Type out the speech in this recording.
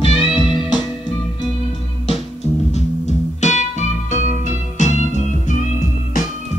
(no speech)